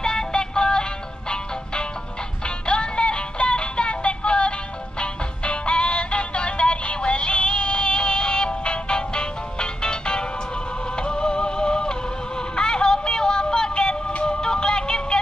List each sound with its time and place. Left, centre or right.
0.0 s music: left
2.4 s music: left